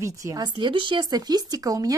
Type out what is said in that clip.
А следующая софистика у меня